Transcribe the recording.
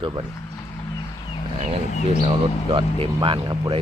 ตัวบัดนี้หาเงินขึ้นเอารถจอดเต็มบ้านครับผู้ใด